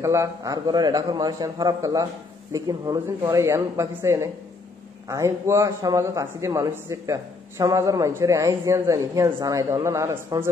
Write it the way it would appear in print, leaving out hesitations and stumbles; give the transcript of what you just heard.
Kiyólla, añár góror eçákor manúic yián hóraf kiyólla, lekin honódin tuáñra yián báfi saiyó né? Aññí uggúa somazot así de manúic hísabe, somazor maincóre aññí ziyán zani híyan zanai donnan añár responsibility.